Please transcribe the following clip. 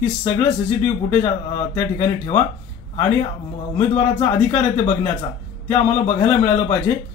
की सगळं CCTV footage त्या ठिकाणी ठेवा आणि उमेदवाराचा अधिकार आहे ते बघण्याचा, ते आम्हाला बघायला मिळालं पाहिजे.